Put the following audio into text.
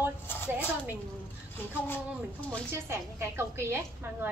Dễ thôi, mình không muốn chia sẻ những cái cầu kỳ ấy mọi người.